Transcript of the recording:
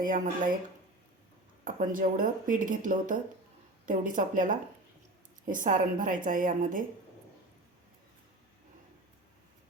यामधला एक आपण जेवढं पीठ घेतलं होतं तेवढीच आपल्याला हे सारण भरायचं आहे यामध्ये.